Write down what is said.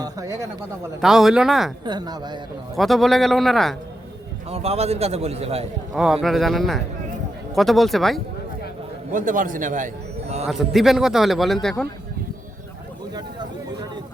এখানে কথা বলে। তাও হইলো না? না ভাই, এখনো। কত বলে গেল ওনারা? আমার বাবাদের কাছে বলেছে ভাই। ও, আপনারা জানেন না কত বলছে ভাই? বলতে পারছি না ভাই। আচ্ছা, দিবেন কত হলে বলেন তো এখন?